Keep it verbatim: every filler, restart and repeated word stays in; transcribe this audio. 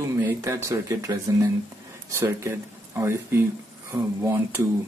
To make that circuit resonant circuit, or if we uh, want to